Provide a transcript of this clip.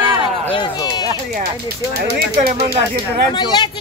Eso. Gracias. Bendiciones. Luisito le manda 7 ranchos.